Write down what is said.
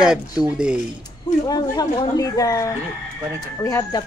Have today? Well, we have the.